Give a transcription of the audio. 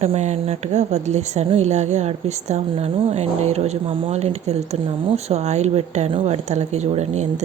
అన్నట్టుగా వదిలేసాను. ఇలాగే ఆడిపిస్తూ ఉన్నాను. అండ్ ఈరోజు మా అమ్మ వాళ్ళ ఇంటికి వెళ్తున్నాము. సో ఆయిల్ పెట్టాను వాడి తలకి, చూడండి ఎంత.